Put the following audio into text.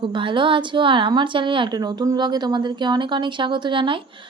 খুব ভালো আছো। আর আমার চ্যানেলে একটা নতুন ব্লগে তোমাদেরকে অনেক অনেক স্বাগত জানাই।